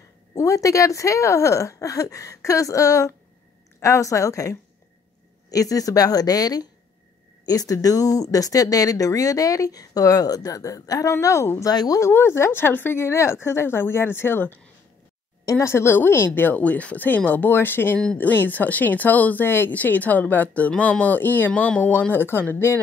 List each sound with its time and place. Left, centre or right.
0.3 s speech: left
11.7 s speech: left
12.0 s a woman's voice: left